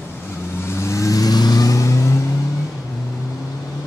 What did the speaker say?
(no speech)